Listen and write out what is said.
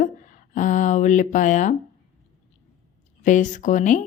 ఉల్లిపాయ వేసుకొని.